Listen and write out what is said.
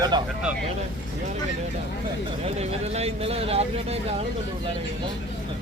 കേട്ടോ. ഇവരെല്ലാം ഇന്നലെ രാത്രി തൊട്ടേ കാണുന്നുണ്ട് പിള്ളേരെ കേട്ടോ.